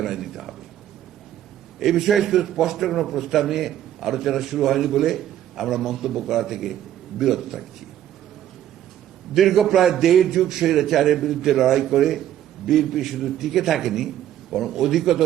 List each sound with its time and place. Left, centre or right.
0.0 s a man's voice: centre
1.8 s a man's voice: centre
9.3 s a man's voice: centre